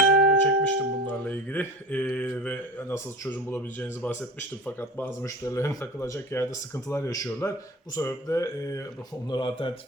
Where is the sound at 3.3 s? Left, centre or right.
Left.